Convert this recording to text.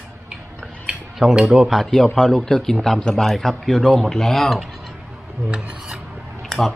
ช่องโดโดพาเที่ยวพ่อลูกเที่ยวกินตามสบายครับพี่โดโดหมดแล้ว ฝาก